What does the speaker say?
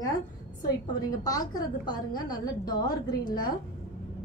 So இப்போ நீங்கள் பார்க்குறது பாருங்கள், நல்ல டார்க் க்ரீனில்.